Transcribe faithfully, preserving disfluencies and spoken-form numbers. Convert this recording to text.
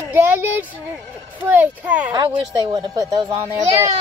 That is for a cat. I wish they wouldn't have put those on there, yeah.